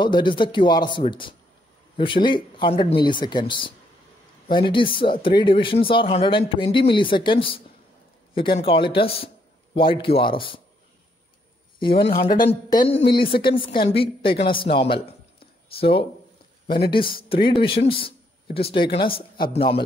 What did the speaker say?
That is the QRS width, usually 100 milliseconds. When it is 3 divisions or 120 milliseconds, you can call it as wide QRS. Even 110 milliseconds can be taken as normal. So when it is 3 divisions, it is taken as abnormal.